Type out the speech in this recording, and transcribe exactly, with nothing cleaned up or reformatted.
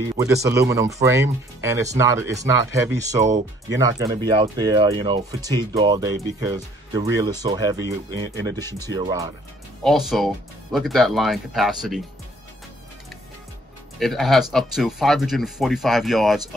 With this aluminum frame, and it's not it's not heavy, so you're not gonna be out there, you know, fatigued all day because the reel is so heavy in, in addition to your rod. Also, look at that line capacity. It has up to five hundred forty-five yards.